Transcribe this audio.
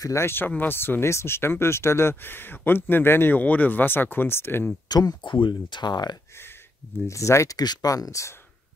Vielleicht schaffen wir es zur nächsten Stempelstelle unten in Wernigerode, Wasserkunst in Tumkuhlenthal. Seid gespannt.